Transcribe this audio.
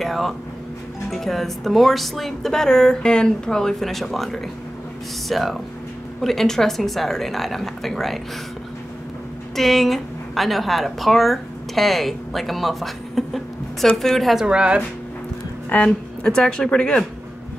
Out because the more sleep, the better, and probably finish up laundry. So, what an interesting Saturday night I'm having, right? Ding! I know how to partay like a motherfucker. So food has arrived and it's actually pretty good.